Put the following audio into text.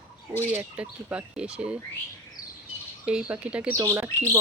ওই একটা কি পাখি এসে, এই পাখিটাকে তোমরা কি